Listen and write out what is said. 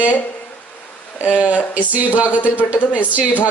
SC വിഭാഗത്തിൽപ്പെട്ടതും ST വിഭാഗ.